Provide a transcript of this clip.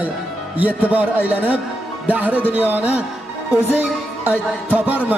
Yetti bor aylanib dahri dunyoni o'zing ayt toparman.